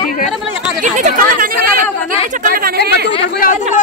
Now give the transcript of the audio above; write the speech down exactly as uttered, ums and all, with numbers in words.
कितने चक्कर लगाने हैं? कितने चक्कर लगाने हैं?